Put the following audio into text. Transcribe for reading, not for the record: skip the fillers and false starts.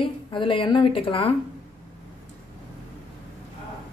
அதில் எண்ணெய் விட்டுக்கலாம்.